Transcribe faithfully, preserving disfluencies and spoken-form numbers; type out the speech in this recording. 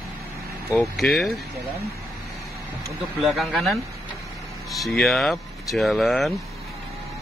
Oke. Jalan. Untuk belakang kanan. Siap, jalan.